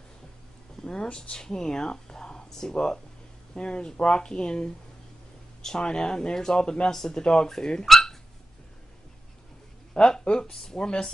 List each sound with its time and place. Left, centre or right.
0.8 s a sound: centre
1.1 s speech: centre
7.9 s dog: centre
9.9 s speech: centre